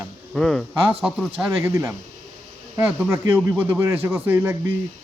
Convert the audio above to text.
হ্যাঁ, ছত্র ছায়া রেখে দিলাম। হ্যাঁ, তোমরা কেউ বিপদে পড়ে এসে কষ্ট এই লাগবি।